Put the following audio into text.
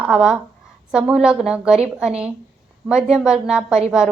આવા સમૂહ લગ્ન ગરીબ અને મધ્યમ વર્ગના પરિવારો.